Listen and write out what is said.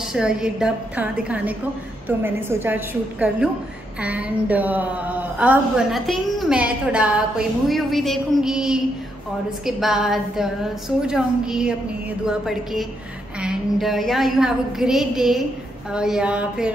ये डब था दिखाने को, तो मैंने सोचा शूट कर लूँ। एंड अब नथिंग, मैं थोड़ा कोई मूवी वूवी देखूँगी और उसके बाद सो जाऊँगी अपनी दुआ पढ़ के। And yeah, you have a great day. या फिर।